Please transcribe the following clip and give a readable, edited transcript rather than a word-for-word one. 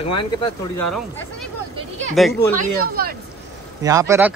भगवान के पास थोड़ी जा रहा हूँ। ऐसे नहीं बोलते, ठीक है? देख। तू बोल रही है। यहाँ पे रख।